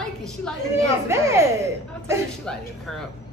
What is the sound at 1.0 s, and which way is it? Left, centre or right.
A woman's voice, centre.